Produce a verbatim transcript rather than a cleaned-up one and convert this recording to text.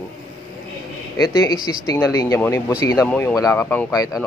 Ito yung existing na linya mo, yung busina mo, yung wala ka pang kahit ano.